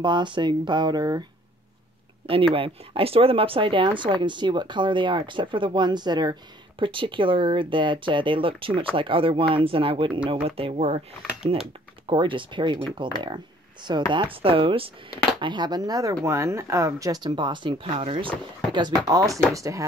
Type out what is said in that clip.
Embossing powder. Anyway, I store them upside down so I can see what color they are, except for the ones that are particular, that they look too much like other ones and I wouldn't know what they were. And that gorgeous periwinkle there. So that's those. I have another one of just embossing powders because we also used to have